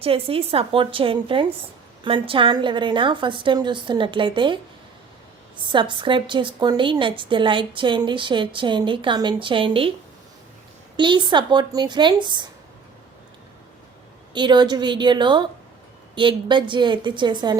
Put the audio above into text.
చేసి సపోర్ట్ చేయండి ఫ్రెండ్స్. మన ఛానల్ ఎవరైనా ఫస్ట్ టైం చూస్తున్నట్లయితే సబ్స్క్రైబ్ చేసుకోండి. నచ్చితే లైక్ చేయండి, షేర్ చేయండి, కామెంట్ చేయండి. Please support me friends. ఈరోజు వీడియోలో ఎగ్ బజ్జీ అయితే చేశాను.